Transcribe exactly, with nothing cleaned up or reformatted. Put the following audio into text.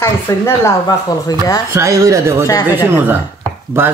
খাইছেন না লাউ বাকল হইয়া। ট্রাই কইরা দেখো, এটা বেশি মজা।